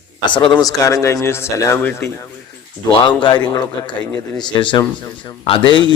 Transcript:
അസ്ർ നമസ്കാരം കഴിഞ്ഞ് സലാം വീട്ടി ദുആവും കാര്യങ്ങളൊക്കെ കഴിഞ്ഞതിന് ശേഷം അതേ.